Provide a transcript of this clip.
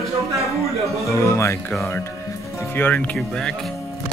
Oh my God. If you are in Quebec,